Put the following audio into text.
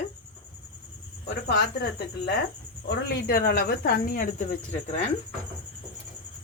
ஒரு பாத்திரத்துக்குள்ள 1 லிட்டர் அளவு தண்ணி எடுத்து வச்சிருக்கிறேன்.